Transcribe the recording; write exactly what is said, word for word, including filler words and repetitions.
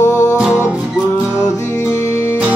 Worthy.